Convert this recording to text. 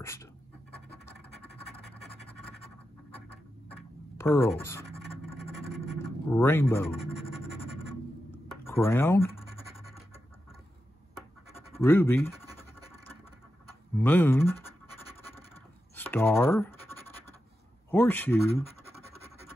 Pearls, rainbow, crown, ruby, moon, star, horseshoe,